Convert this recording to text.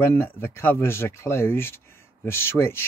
When the covers are closed, the switch